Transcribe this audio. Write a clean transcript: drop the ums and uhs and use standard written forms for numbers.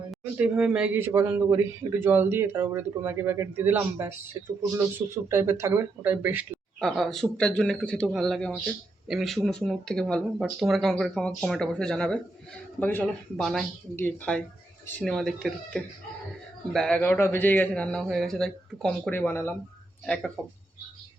আমি তো এইভাবে ম্যাগি পছন্দ করি, একটু জল দিয়ে তার উপরে দুটো ম্যাগি প্যাকেট দিয়ে দিলাম, ব্যাস একটু ফুটলো, স্যুপ স্যুপ টাইপের থাকবে, ওটাই বেস্ট। স্যুপটার জন্য একটু খেতেও ভালো লাগে আমাকে, এমনি শুকনো শুকনোর থেকে ভালো। বাট তোমরা কেমন করে খাও আমাকে কমেন্ট অবশ্যই জানাবে। বাকি চলো বানাই, গিয়ে খাই সিনেমা দেখতে দেখতে। 11টা বেজেই গেছে, রান্না হয়ে গেছে, তাই একটু কম করে বানালাম, একা খাবো।